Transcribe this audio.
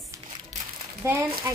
Then I